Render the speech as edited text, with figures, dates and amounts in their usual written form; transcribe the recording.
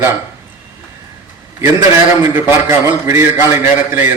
தான். எந்த நேரம் என்று பார்க்காமல் விடிய காலை நேரத்திலே.